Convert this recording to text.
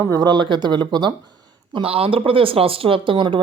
వివరాలకైతే వెళ్ళిపోదాం. మన ఆంధ్రప్రదేశ్ రాష్ట్ర వ్యాప్తంగా ఉన్నటువంటి